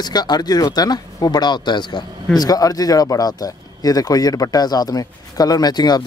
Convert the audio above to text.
इसका अर्ज जो होता है ना वो बड़ा होता है इसका अर्ज ज़रा बड़ा होता है। ये देखो ये दुपट्टा है साथ में, कलर मैचिंग आप।